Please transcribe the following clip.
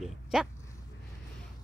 시작.